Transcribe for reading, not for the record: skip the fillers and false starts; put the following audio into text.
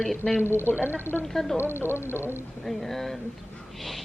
Liit na yung bukol. Anak, doon ka, doon, doon, doon. Ayan.